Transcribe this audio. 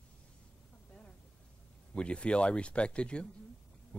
Better. Would you feel I respected you? Mm-hmm.